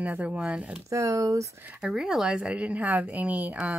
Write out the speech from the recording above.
Another one of those. I realized that I didn't have any